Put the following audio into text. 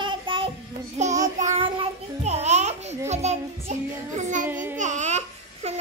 携帯離して、離して、離して。